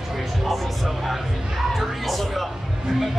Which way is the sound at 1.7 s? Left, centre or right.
Centre.